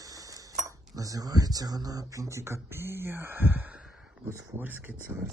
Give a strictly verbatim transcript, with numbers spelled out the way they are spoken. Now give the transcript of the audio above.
Називається вона Пентікопея Босфорське царство.